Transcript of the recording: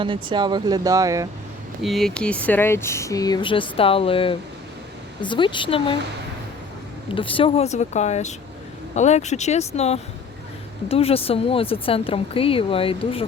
Мене ця виглядає, і якісь речі вже стали звичними, до всього звикаєш. Але, якщо чесно, дуже сумую за центром Києва і дуже